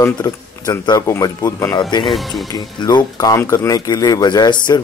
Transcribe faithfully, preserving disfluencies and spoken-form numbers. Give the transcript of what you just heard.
लोकतंत्र जनता को मजबूत बनाते हैं, क्योंकि लोग काम करने के लिए बजाय सिर्फ।